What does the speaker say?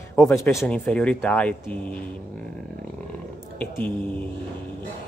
O vai spesso in inferiorità e ti